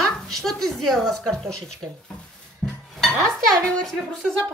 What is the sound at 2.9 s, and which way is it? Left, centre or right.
Speech, centre.